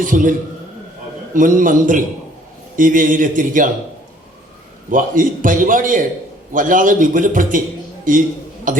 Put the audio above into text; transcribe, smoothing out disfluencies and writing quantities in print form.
സുനിൽ മുൻ മന്ത്രി ഈ വേദിയിലെത്തിയിരിക്കുകയാണ്. ഈ പരിപാടിയെ വല്ലാതെ വിപുലപ്പെടുത്തി ഈ.